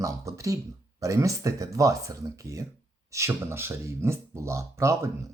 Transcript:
Нам потрібно перемістити два сірники, щоб наша рівність була правильною.